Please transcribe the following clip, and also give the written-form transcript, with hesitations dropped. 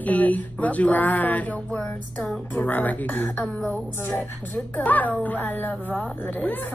Would you ride? Your words don't give ride like Kiki. I'm over it. You know I love all of this.